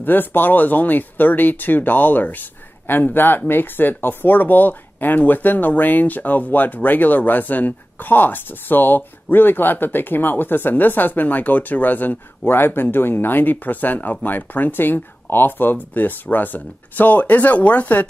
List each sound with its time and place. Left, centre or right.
0.0 s speech: left
12.4 s speech: left